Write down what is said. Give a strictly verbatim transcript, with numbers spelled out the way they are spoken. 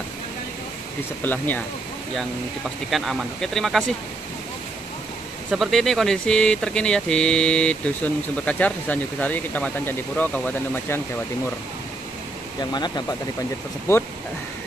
Di sebelahnya yang dipastikan aman. Oke, terima kasih. Seperti ini kondisi terkini ya di Dusun Sumberkajar, Desa Jogosari, Kecamatan Candipuro, Kabupaten Lumajang, Jawa Timur. Yang mana dampak dari banjir tersebut.